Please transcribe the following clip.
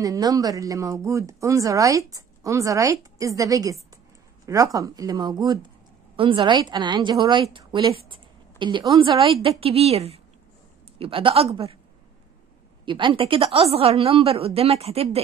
ال number اللي موجود on the right is the biggest. الرقم اللي موجود on the right، أنا عندي اهو right و left، اللي on the right ده الكبير، يبقى ده أكبر. يبقى انت كده أصغر number قدامك هتبدأ.